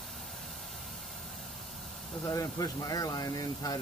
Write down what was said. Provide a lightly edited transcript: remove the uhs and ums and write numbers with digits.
Guess I didn't push my airline in tight.